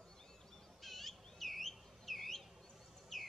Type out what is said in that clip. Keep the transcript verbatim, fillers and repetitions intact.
(no speech)